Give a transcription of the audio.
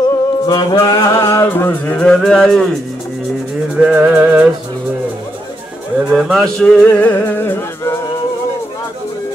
Non pral poze vèvè aye, vèvè sou vèvè, vèvè mache.